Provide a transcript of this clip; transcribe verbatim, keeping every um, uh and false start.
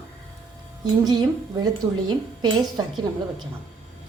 ഇഞ്ചിയും വെളുത്തുള്ളിയും പേസ്റ്റാക്കി നമ്മൾ വെക്കണം.